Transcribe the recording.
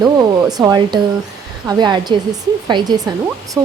Salt అవి add చేసేసి fry చేశాను. సో